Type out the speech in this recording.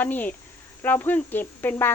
อนนี้เราเพิ่งเก็บเป็นบาง